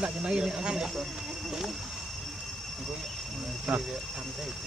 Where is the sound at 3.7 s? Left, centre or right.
Centre.